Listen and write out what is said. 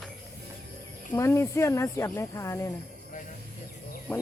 เหมือนมีเสี้ยนนะเสียบในขาเนี่ยนะ เหมือน